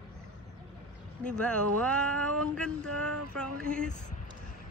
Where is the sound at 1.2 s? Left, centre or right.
Centre.